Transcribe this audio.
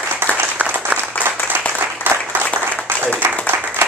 Thank you.